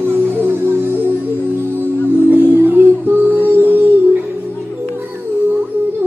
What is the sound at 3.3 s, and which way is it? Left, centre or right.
Music, left.